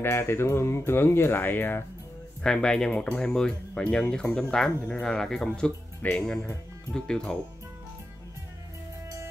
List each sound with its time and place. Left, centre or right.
0.0 s speech: left
2.4 s speech: centre